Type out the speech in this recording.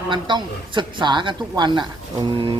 มันต้องศึกษากันทุกวันน่ะ อืม